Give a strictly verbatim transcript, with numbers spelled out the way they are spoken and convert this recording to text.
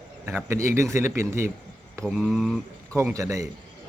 นะครับ เป็นอีกหนึ่งศิลปินที่ผมคงจะได้